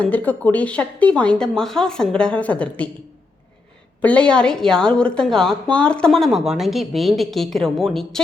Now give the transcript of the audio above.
வந்திருக்கக்கூடிய சக்தி வாய்ந்த மகா சங்கடஹர சதுர்த்தி. பிள்ளையாரை யார் ஒருத்தங்க ஆத்மார்த்தமாக நம்ம வணங்கி வேண்டி கேட்கிறோமோ நிச்சயம்.